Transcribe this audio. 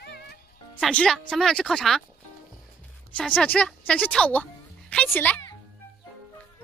想吃？想不想吃烤肠？想吃，想吃跳舞，嗨起来！